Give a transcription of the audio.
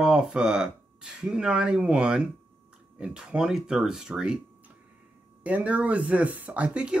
Off 291 and 23rd Street. And there was this, I think it